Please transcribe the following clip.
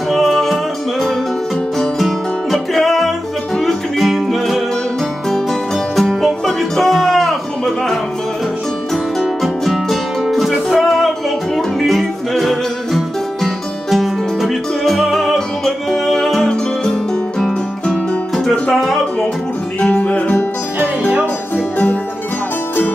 Uma casa pequenina, onde habitava uma dama que tratavam por Nina. Onde habitava uma dama que tratavam por Nina. Era eu?